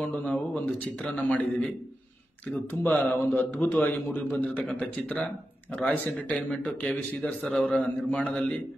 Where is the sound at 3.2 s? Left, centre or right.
Left.